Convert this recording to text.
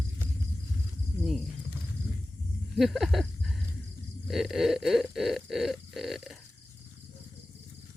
นี่